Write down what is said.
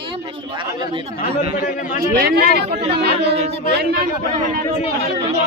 ఏం.